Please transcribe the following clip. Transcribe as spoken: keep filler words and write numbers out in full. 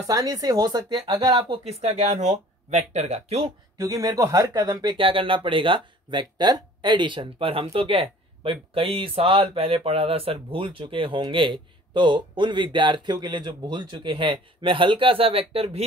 आसानी से हो सकते हैं अगर आपको किसका ज्ञान हो, वेक्टर का। क्यों? क्योंकि मेरे को हर कदम पे क्या करना पड़ेगा, वेक्टर एडिशन। पर हम तो क्या है भाई, कई साल पहले पढ़ा था सर, भूल चुके होंगे। तो उन विद्यार्थियों के लिए जो भूल चुके हैं, मैं हल्का सा वेक्टर भी।